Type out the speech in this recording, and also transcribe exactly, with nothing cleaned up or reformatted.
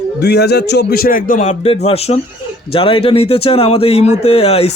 দুই হাজার চব্বিশের একদম আপডেট ভার্সন। যারা এটা নিতে চান, আমাদের ইমোতে।